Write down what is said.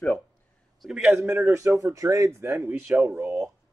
So give you guys a minute or so for trades, then we shall roll.